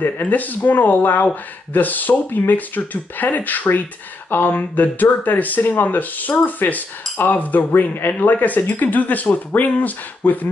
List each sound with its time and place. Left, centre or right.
0.0 s speech: left